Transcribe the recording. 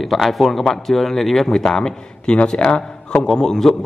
Điện thoại iPhone các bạn chưa lên iOS 18 ấy, thì nó sẽ không có một ứng dụng.